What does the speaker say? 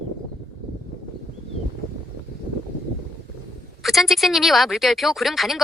부천찍새님이 와 물결표 구름 가는.